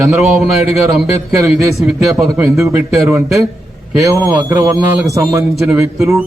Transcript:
చంద్రబాబు నాయుడు గారు అంబేద్కర్ విదేశీ విద్యా పథకం ఎందుకు పెట్టారు అంటే కేవలం అగ్రవర్ణాలకు సంబంధించిన వ్యక్తులు,